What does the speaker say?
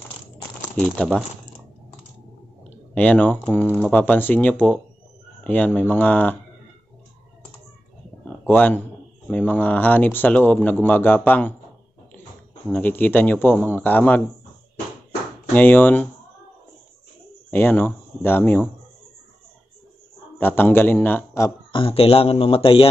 Kita ba? Ayan oh, kung mapapansin nyo po, ayan, may mga kuan, may mga hanip sa loob na gumagapang. Nakikita nyo po mga kaamag. Ngayon, ayan oh, dami oh. Tatanggalin na, kailangan mamatay yan.